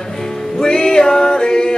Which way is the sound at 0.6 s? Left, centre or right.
Centre.